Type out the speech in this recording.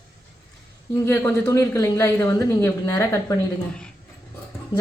இங்கே கொஞ்சம் துணி இருக்கு இல்லைங்களா, இதை வந்து நீங்கள் இப்படி நேராக கட் பண்ணிவிடுங்க.